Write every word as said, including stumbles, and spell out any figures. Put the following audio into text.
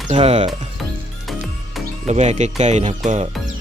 ถ้า ละแวกใกล้ๆนะครับก็